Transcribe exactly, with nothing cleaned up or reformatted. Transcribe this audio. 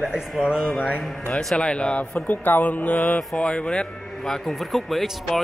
Explorer mà anh. Đấy, xe này là phân khúc cao hơn Ford Everest và cùng phân khúc với Explorer.